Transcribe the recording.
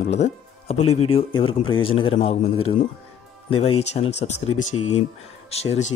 എന്നുള്ളത്. അപ്പോൾ ഈ വീഡിയോ ഏവർക്കും പ്രയോജനകരമാകുമെന്ന് കരുതുന്നു. ദയവായി ഈ ചാനൽ സബ്സ്ക്രൈബ് ചെയ്യുകയും ഷെയർ ചെയ്യുകയും.